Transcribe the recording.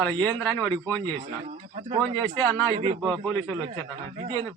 ఏంద్రా అని వాడికి ఫోన్ చేసిన. ఫోన్ చేస్తే అన్న ఇది పోలీసు వాళ్ళు వచ్చారు అన్న. ఇదేంది?